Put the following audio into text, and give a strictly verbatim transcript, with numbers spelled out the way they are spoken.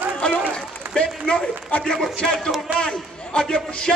Allora, bene, noi abbiamo scelto online, abbiamo scelto.